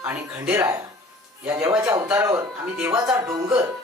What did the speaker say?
आणि खंडेराया या देवाच्या अवतारावर आम्ही देवाचा डोंगर.